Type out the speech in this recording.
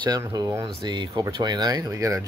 Tim, who owns the Cobra 29. We got a